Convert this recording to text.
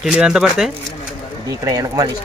ఇవి ఎంత పడతాయి? ఇది ఇక్కడ వెనకమాల.